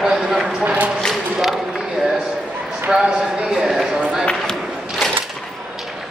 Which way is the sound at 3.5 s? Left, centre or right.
Centre.